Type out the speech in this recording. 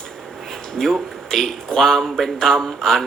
ยุติความเป็นธรรมอัน